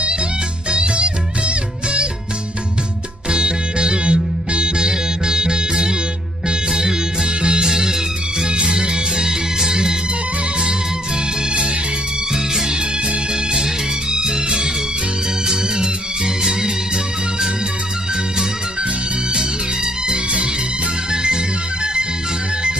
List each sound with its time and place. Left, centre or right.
0.7 s music: right
3.3 s music: right
12.3 s music: right
19.3 s music: right
20.2 s music: right
21.1 s music: right